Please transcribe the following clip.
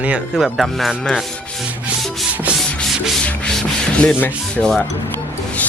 เนี่ยคือแบบดำนานมาก ลื่นไหมเธอว่า